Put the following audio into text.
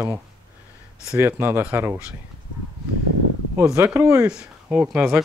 Свет надо хороший. Вот закроюсь, окна закроюсь.